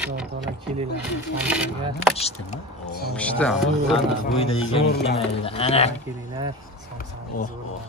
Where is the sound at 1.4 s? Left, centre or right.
Centre.